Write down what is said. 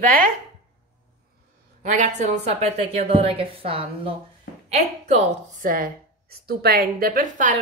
Ragazze, non sapete che odore che fanno. E cozze stupende per fare.